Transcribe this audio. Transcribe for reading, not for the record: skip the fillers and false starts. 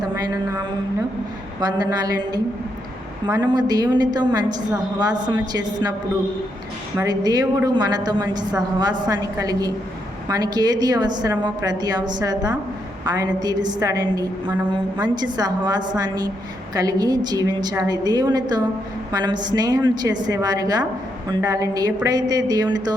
ఉన్నతమైన నామంలో వందనాలండి. మనము దేవునితో మంచి సహవాసము చేసినప్పుడు మరి దేవుడు మనతో మంచి సహవాసాన్ని కలిగి మనకి ఏది అవసరమో ప్రతి అవసరత ఆయన తీరుస్తాడండి. మనము మంచి సహవాసాన్ని కలిగి జీవించాలి. దేవునితో మనం స్నేహం చేసేవారిగా ఉండాలండి. ఎప్పుడైతే దేవునితో